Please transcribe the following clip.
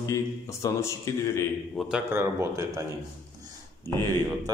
Установщики дверей. Вот так работают они. Двери вот так.